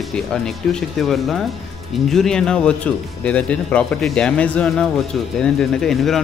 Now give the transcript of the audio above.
ఆ నెగిటివ్ శక్తి వల్ల ఇంజురీ అయినా అవ్వచ్చు, లేదంటే ప్రాపర్టీ డ్యామేజ్ అయినా అవ్వచ్చు, లేదంటే కనుక.